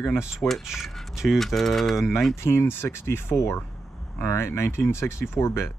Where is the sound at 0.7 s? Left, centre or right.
Centre.